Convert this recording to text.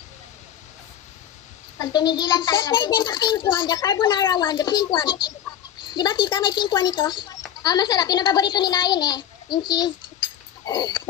Pag tinigilan talaga. Better than the pink one, the carbonara one, the pink one. Di ba, tita, may pink one ito? Ah, masarap. Yun ang paborito ni Lion eh. Yung cheese.